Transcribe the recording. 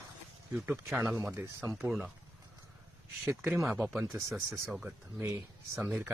YouTube चॅनलमध्ये संपूर्ण शेतकरी मायबापांचं सहर्ष स्वागत. मी समीर.